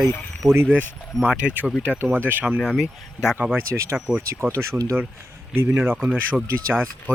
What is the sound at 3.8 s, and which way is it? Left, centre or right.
Speech, right.